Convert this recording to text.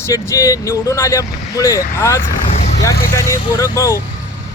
शेटजी निवडून आल्यामुळे आज या ठिकाणी गोरखभाऊ.